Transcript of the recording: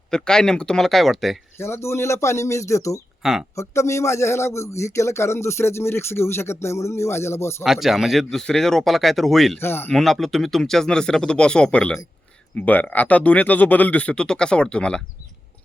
तर काय नेमकं तुम्हाला काय वाटतंय? ह्याला दोन्हीला पाणी मीच देतो. फक्त मी माझ्या ह्याला हे केलं, कारण दुसऱ्याची मी रिक्स घेऊ शकत नाही, म्हणून मी माझ्याला बॉस. अच्छा, म्हणजे दुसऱ्याच्या रोपाला काय तर होईल म्हणून आपलं तुम्ही तुमच्याच नर्सरीला बॉस वापरलं. बरं, आता दोन्हीतला जो बदल दिसतोय तो तो कसा वाटतो तुम्हाला?